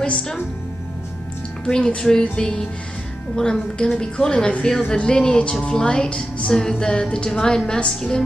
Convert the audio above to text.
Wisdom, bringing through the what I'm going to be calling, I feel, the lineage of light, so the divine masculine.